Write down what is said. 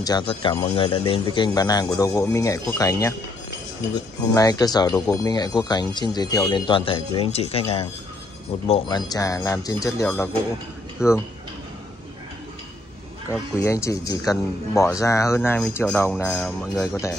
Chào tất cả mọi người đã đến với kênh bán hàng của đồ gỗ mỹ nghệ Quốc Khánh nhé. Hôm nay cơ sở đồ gỗ mỹ nghệ Quốc Khánh xin giới thiệu đến toàn thể quý anh chị khách hàng một bộ bàn trà làm trên chất liệu là gỗ hương. Các quý anh chị chỉ cần bỏ ra hơn 20 triệu đồng là mọi người có thể.